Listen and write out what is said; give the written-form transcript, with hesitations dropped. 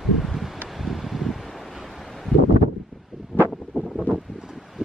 (no speech)